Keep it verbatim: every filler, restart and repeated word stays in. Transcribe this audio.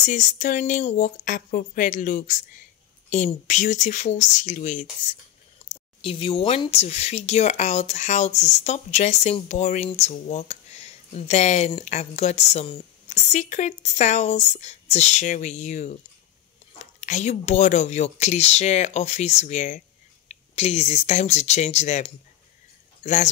Turning work appropriate looks in beautiful silhouettes. If you want to figure out how to stop dressing boring to work, then I've got some secret styles to share with you. Are you bored of your cliche office wear? Please, it's time to change them. That's